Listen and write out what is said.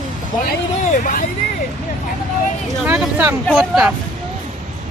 ไหวดิไหวดิ มากับสั่งพดจ้ะ